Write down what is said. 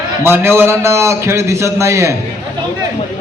मान्यवरांना खेळ दिसत नाहीये.